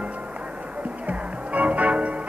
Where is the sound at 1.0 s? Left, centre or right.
Right.